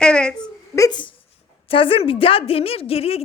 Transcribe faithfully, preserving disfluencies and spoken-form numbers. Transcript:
Evet. Bet hazır bir daha Demir geriye.